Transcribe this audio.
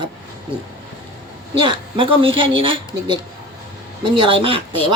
นี่ เนี่ยมันก็มีแค่นี้นะเด็กๆ ไม่มีอะไรมากแต่ว่า